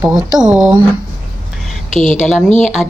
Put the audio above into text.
Potong. Okey, dalam ni ada.